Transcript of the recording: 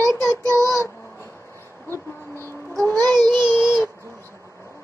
Good morning.